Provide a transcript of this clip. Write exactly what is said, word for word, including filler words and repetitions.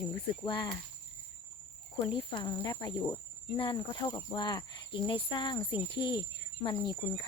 รู้สึกว่า คนที่ฟังได้ประโยชน์ นั่นก็เท่ากับว่ากิ่งได้สร้างสิ่งที่มันมีคุณค่า